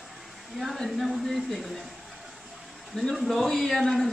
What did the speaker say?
ഇയാൾ എന്നെ ഉദ്ദേശിച്ചേക്കുന്നത്? നിങ്ങൾ ബ്ലോഗ് ചെയ്യാനാണ്.